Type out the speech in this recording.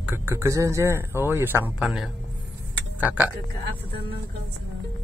哥哥姐姐，哦，有上班ya. Kakak. 哥哥 afternoon 工作。